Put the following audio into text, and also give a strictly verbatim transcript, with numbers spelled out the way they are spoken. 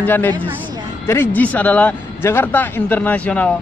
Deh J I S. Jadi J I S adalah Jakarta International.